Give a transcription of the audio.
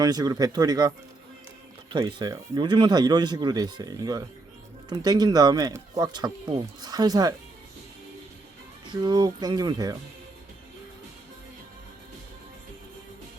이런 식으로 배터리가 붙어 있어요. 요즘은 다 이런 식으로 돼 있어요. 이걸 좀 당긴 다음에 꽉 잡고 살살 쭉 당기면 돼요.